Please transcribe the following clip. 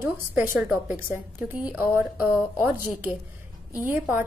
जो special topics हैं, क्योंकि और जीके, ये पार्ट।